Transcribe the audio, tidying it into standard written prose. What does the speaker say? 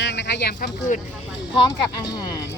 ากนะคะ ยามค่ำคืนพร้อมกับอาหาร